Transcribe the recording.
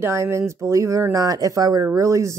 Diamonds, believe it or not, if I were to really